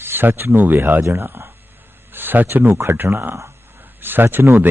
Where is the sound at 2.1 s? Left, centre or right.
Right.